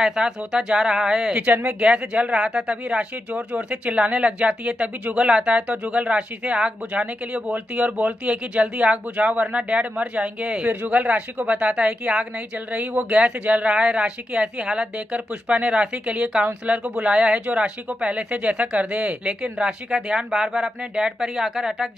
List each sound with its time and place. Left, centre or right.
0.0 s speech: centre
1.4 s speech: right
10.7 s speech: right; by 20.2 s centre
20.2 s speech: centre